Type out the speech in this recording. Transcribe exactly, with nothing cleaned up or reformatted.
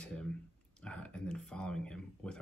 Him, uh, and then following Him with